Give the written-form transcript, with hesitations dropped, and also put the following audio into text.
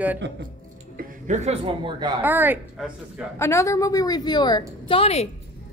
Good. Here comes one more guy. All right. That's this guy. Another movie reviewer, Donnie.